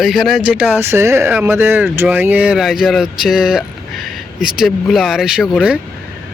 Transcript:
এখানে যেটা আছে আমাদের ড্রয়িংয়ের রাইজার হচ্ছে স্টেপগুলো 250 করে।